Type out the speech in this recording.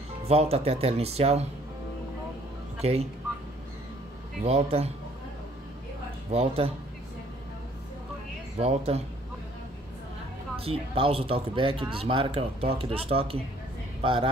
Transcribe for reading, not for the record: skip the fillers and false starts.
Volta até a tela inicial. Ok. Volta. Volta. Volta. Pausa o TalkBack, desmarca o toque do estoque. Parar.